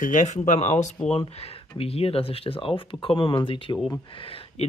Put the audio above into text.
Treffen beim Ausbohren, wie hier, dass ich das aufbekomme. Man sieht hier oben in